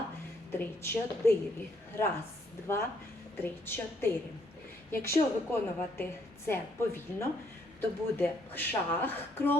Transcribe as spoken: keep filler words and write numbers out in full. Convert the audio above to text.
Три, чотири. Раз, два, три, чотири. Якщо виконувати це повільно, то буде шаг, крок.